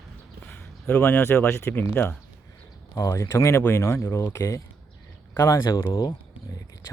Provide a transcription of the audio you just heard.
여러분 안녕하세요. 마시TV입니다. 지금 정면에 보이는 이렇게 까만색으로 이렇게.